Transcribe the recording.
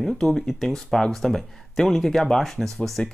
No YouTube e tem os pagos também. Tem um link aqui abaixo, né? Se você